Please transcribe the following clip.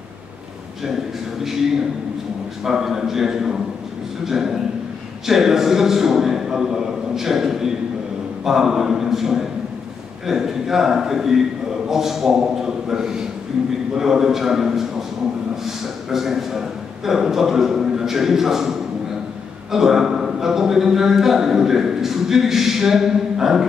Gente che si avvicina, quindi insomma, risparmio energetico di questo genere. C'è l'associazione al concetto di palo di illuminazione elettrica anche di hotspot per quindi volevo agganciarmi al discorso della presenza, però un fattore fondamentale, cioè l'infrastruttura. Allora, la complementarietà dei progetti suggerisce anche